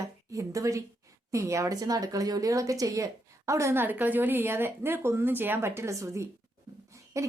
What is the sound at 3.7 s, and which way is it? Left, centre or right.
Speech, right.